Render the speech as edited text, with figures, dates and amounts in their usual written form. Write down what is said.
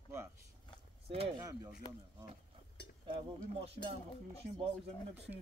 ببخش. سه. کم بیا، زیاد نه. ها. بابی ماشین هم بفروشیم، با او زمین بسونیم.